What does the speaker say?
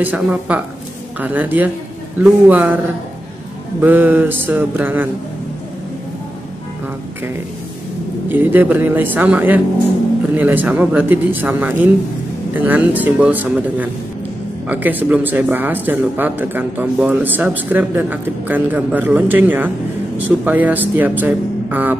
Sama Pak, karena dia luar berseberangan. Oke, jadi dia bernilai sama ya. Bernilai sama berarti disamain dengan simbol sama dengan. Oke, sebelum saya bahas, jangan lupa tekan tombol subscribe dan aktifkan gambar loncengnya supaya setiap saya